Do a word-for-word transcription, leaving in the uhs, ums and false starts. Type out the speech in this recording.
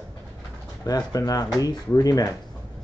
Last but not least, Rudy May.